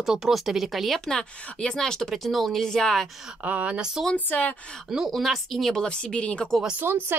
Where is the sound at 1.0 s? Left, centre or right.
Centre.